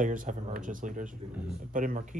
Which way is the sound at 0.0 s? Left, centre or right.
Right.